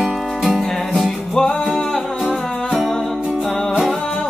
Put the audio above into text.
As you are.